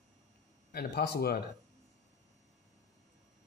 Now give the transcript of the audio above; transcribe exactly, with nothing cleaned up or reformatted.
And password.